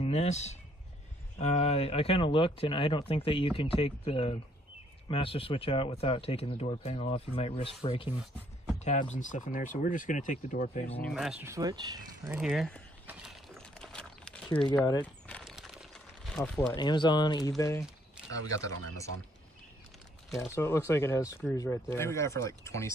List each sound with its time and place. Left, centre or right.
0.0 s speech: left
8.7 s a sound: left
9.1 s speech: left
11.0 s speech: centre
12.3 s speech: centre
13.0 s a sound: centre
14.9 s crumpling: centre
16.3 s speech: centre
16.7 s speech: centre
20.2 s speech: centre